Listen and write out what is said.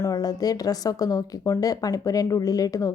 ഉള്ളത്. ഡ്രസ്സൊക്കെ നോക്കിക്കൊണ്ട് പണിപ്പുരേന്റെ ഉള്ളിലോട്ട്.